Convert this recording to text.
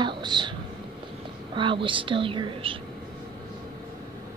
House, or I will steal yours.